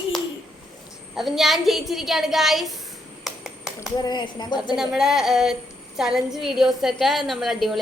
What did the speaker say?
അപ്പൊ ഞാൻ ജയിച്ചിരിക്കുകയാണ് ഗായ്സ്. അപ്പൊ നമ്മുടെ ചലഞ്ച് വീഡിയോസ് ഒക്കെ നമ്മൾ അടിപൊളി.